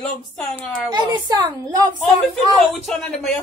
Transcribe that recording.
Love song or what? Any song, love song. Oh, mi fi know which one of dem yuh.